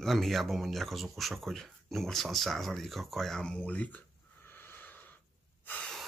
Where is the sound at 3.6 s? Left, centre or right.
Left.